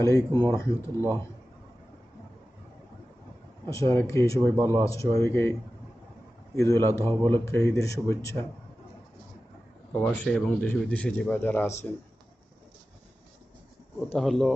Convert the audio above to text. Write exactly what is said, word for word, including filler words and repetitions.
আলাইকুম রহমতুল্লাহ। আশা রাখি সবাই ভালো আছে। সবাইকে ঈদ উল আযহা উপলক্ষে ঈদের শুভেচ্ছা, প্রবাসে এবং দেশে বিদেশে যে বা যারা আছেন। কথা হলো।